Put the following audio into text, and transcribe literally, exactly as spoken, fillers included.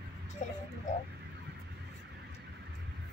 Telefon.